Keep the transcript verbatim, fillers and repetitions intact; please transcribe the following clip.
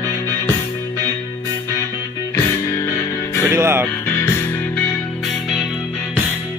Pretty loud.